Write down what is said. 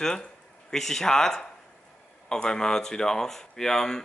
Richtig hart. Auf einmal hört es wieder auf. Wir haben